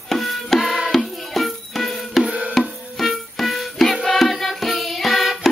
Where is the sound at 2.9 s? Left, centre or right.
Centre.